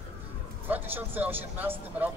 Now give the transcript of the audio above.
W 2018 roku.